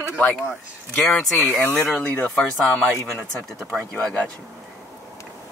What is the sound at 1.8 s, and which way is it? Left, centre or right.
Speech, centre.